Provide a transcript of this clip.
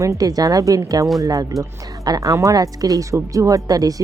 কমেন্টে জানাবেন কেমন লাগলো। আর আমার আজকের এই সবজি ভর্তা রেসিপি।